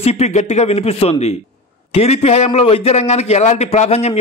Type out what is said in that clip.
YCP గట్టిగా వినిపిస్తోంది. TDP హయాంలో వైద్య రంగానికి ఎలాంటి ప్రాధాన్యం